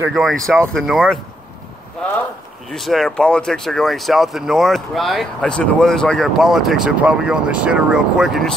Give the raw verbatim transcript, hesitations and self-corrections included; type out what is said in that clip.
They're going south and north? Huh? Did you say our politics are going south and north? Right. I said the weather's like our politics are probably going the shitter real quick, and you